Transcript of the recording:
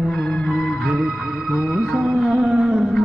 मुझे।